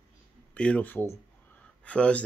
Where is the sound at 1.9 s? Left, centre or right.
Left.